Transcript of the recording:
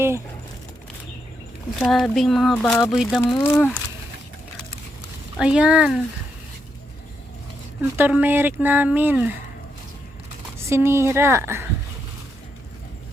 Grabing mga baboy damo. Ayan. Ang turmeric namin. Sinira.